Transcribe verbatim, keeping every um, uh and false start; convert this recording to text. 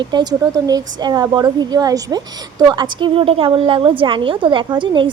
অনেকটাই ছোটো, তো নেক্সট বড় ভিডিও আসবে। তো আজকের ভিডিওটা কেমন লাগলো জানিও। তো দেখা হচ্ছে নেক্সট।